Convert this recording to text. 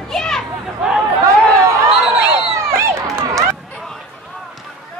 Yes!